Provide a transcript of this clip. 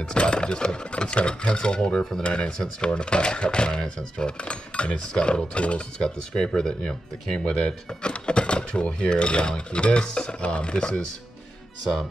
It's got a pencil holder from the 99-cent store and a plastic cup from the 99-cent store. And it's got little tools. It's got the scraper that, you know, that came with it. The tool here, the Allen key. This is some